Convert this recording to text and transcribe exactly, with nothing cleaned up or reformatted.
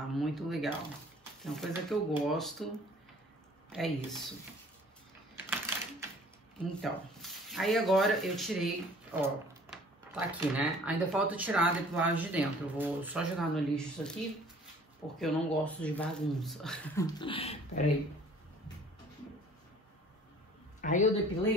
Muito legal. Tem uma coisa que eu gosto, é isso. Então, aí agora eu tirei, ó, tá aqui, né? Ainda falta tirar a depilagem de dentro. Eu vou só jogar no lixo isso aqui, porque eu não gosto de bagunça. Peraí. Aí eu depilei.